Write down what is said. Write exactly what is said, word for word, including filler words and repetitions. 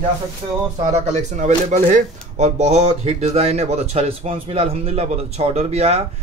जा सकते हो, सारा कलेक्शन अवेलेबल है और बहुत हिट डिज़ाइन है, बहुत अच्छा रिस्पांस मिला अल्हम्दुलिल्लाह, बहुत अच्छा ऑर्डर भी आया।